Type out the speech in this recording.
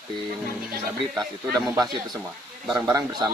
Tim disabilitas itu udah membahas itu semua bareng-bareng bersama.